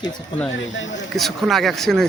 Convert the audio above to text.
কিছুক্ষণ আগে। কিছুক্ষণ আগে অ্যাক্সিডেন্ট।